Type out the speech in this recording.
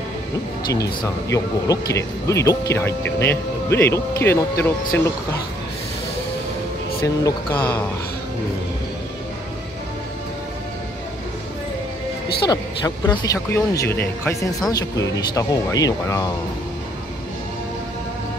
1、2、3、4、5、6切れ。ブリ6切れ入ってるね。ブリ6切れ乗ってる。1006か。1006か。うん。そしたらプラス140で海鮮3食にした方がいいのかな。